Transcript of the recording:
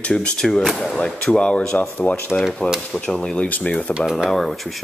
YouTube's too. I've got like 2 hours off the Watch Later playlist, which only leaves me with about an hour, which we should.